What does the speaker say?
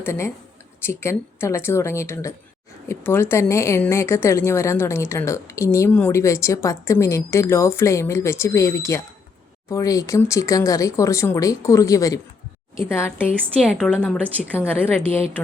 തന്നെ ചിക്കൻ തിളച്ച് തുടങ്ങിയിട്ടുണ്ട്. ഇപ്പോൾ തന്നെ എണ്ണയൊക്കെ തെളിഞ്ഞു വരാൻ തുടങ്ങിയിട്ടുണ്ട്. ഇനിയും മൂടി വെച്ച് 10 മിനിറ്റ് ലോ ഫ്ലെയിമിൽ വെച്ച് വേവിക്കുക. അപ്പോഴേക്കും ചിക്കൻ കറി കുറച്ചും കൂടി കുറുകി വരും. ഇതാ ടേസ്റ്റി ആയിട്ടുള്ള നമ്മുടെ ചിക്കൻ കറി റെഡി ആയിട്ടുണ്ട്.